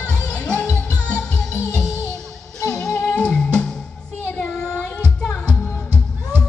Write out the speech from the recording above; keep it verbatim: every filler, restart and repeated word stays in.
มาเสียนี่ แม่ เสียดายจัง